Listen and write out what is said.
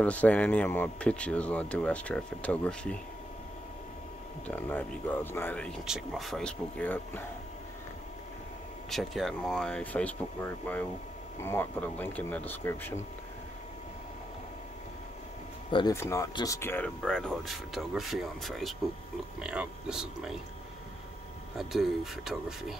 Ever seen any of my pictures? I do astrophotography. Don't know if you guys know that. You can check my Facebook out. Check out my Facebook group. I might put a link in the description. But if not, just go to Brad Hodge Photography on Facebook. Look me up. This is me. I do photography.